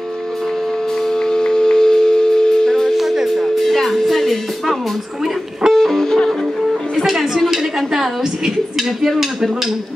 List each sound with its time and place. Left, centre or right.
1.0 s shofar: centre
2.9 s music: centre
3.6 s music: centre
6.7 s music: centre
7.5 s a woman's voice: centre